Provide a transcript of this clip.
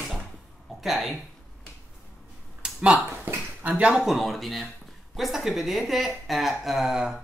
Ok? Ma andiamo con ordine. Questa che vedete è